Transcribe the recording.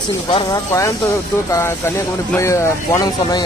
இங்கே பாருங்க, கோயம்புத்தூர் டு கன்னியாகுமரி போய் போனோம்னு சொன்னாங்க.